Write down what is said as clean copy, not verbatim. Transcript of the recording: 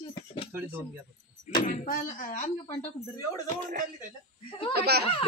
थोडी दोन घ्या फक्त. एवढं जवळून चालली काय?